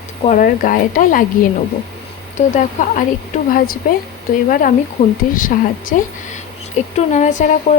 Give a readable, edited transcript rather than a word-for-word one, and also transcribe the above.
কড়ার গায়েটা লাগিয়ে নেবো। তো দেখো আর একটু ভাজবে। তো এবার আমি খুন্তির সাহায্যে একটু নাড়াচাড়া করে।